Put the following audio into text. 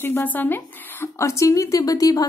भाषा में। और चीनी तिब्बती भाषा।